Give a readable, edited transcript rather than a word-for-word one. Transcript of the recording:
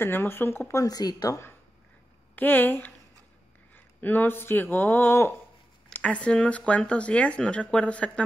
Tenemos un cuponcito que nos llegó hace unos cuantos días, no recuerdo exactamente.